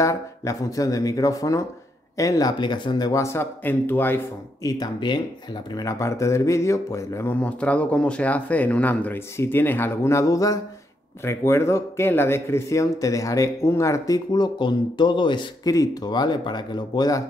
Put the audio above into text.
La función de micrófono en la aplicación de WhatsApp en tu iPhone. Y también en la primera parte del vídeo, pues lo hemos mostrado cómo se hace en un Android. Si tienes alguna duda, recuerdo que en la descripción te dejaré un artículo con todo escrito, ¿vale? Para que lo puedas